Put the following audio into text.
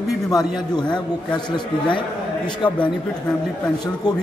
भी बीमारियां जो हैं वो कैशलेस की जाएं। इसका benefit family pension को भी।